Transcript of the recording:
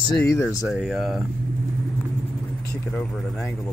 See, there's a, kick it over at an angle a